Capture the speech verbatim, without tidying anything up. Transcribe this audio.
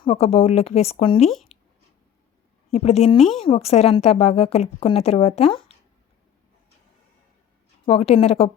ఒక బౌల్లోకి వేసుకోండి. ఇప్పుడు దీన్ని ఒకసారి అంతా బాగా కలుపుకున్న తర్వాత ఒకటిన్నర కప్పు.